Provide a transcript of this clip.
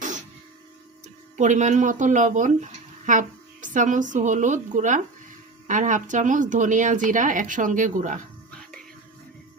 পরিমাণ মতো লবণ, হাফ চামচ হলুদ গুঁড়া আর হাফ চামচ ধনিয়া জিরা একসঙ্গে গুঁড়া।